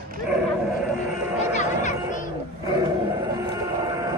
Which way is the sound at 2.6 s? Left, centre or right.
Centre.